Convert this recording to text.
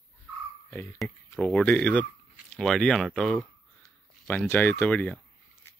Road ഇത് വഴിയാണ് കേട്ടോ, പഞ്ചായത്ത് വഴിയാണ്.